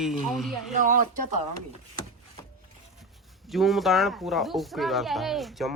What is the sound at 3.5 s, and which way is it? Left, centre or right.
Speech, centre.